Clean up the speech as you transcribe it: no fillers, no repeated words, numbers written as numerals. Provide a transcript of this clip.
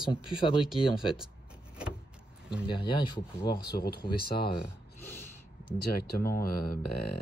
Sont plus fabriquées en fait. Donc derrière, il faut pouvoir se retrouver ça directement.